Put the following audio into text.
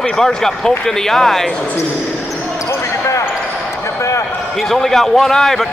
Barnes got poked in the eye. Kobe, get back. Get back. He's only got one eye, but